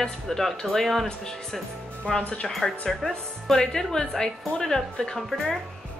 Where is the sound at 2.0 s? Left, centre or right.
Centre.